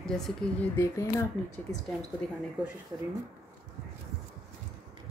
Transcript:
जैसे कि ये देख रहे हैं ना आप, नीचे की स्टेम्स को दिखाने की कोशिश कर रही हूँ।